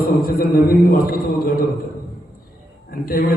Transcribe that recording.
संस्थेचं नवीन वास्तूचं उद्घाटन होतं आणि त्यावेळेस.